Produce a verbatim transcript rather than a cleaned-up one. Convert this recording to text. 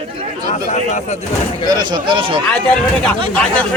তেরোশো তেরোশো। আয় তেরোশো টাকা, আয় তেরোশো।